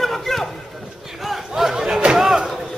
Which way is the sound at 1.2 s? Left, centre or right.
Centre.